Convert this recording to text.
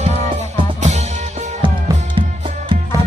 มากนะคะทั้ง ภาค